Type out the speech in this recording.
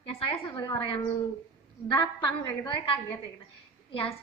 Ya saya sebagai orang yang datang kayak gitu, kaget ya gitu. Ya.